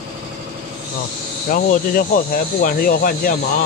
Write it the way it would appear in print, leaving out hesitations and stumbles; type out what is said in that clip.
啊，然后这些耗材，不管是要换剑麻。